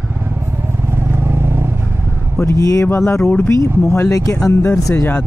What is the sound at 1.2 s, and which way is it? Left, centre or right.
Vehicle, right.